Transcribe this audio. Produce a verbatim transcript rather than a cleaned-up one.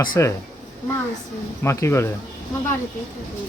আছে? মা আছে। মা কি করে? মা বাড়িতেই থাকে।